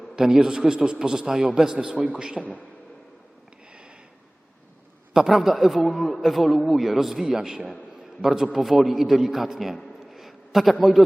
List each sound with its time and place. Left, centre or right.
0.2 s a man's voice: centre
5.1 s a man's voice: centre
10.1 s a sound: centre